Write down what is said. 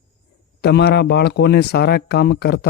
તમારા બાળકોને સારા કામ કરતા.